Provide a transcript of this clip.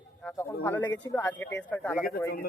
তখন ভালো লেগেছিল, আজকে টেস্ট হয়তো আলাদা করে।